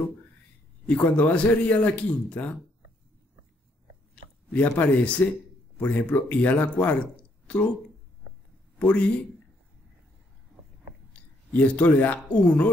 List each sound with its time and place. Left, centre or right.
0.8 s speech: left
4.1 s speech: centre
8.7 s a man's voice: centre
11.5 s speech: left